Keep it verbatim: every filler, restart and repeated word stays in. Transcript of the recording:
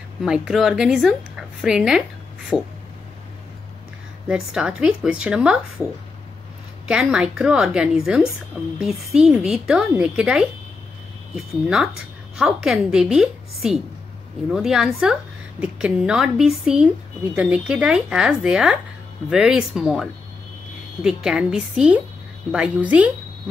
Microorganism, friend and foe. Let's start with question number four. Can microorganisms be seen with the naked eye? If not, how can they be seen? You know the answer. They cannot be seen with the naked eye as they are very small. They can be seen by using